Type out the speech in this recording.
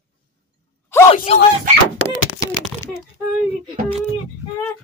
Oh, you.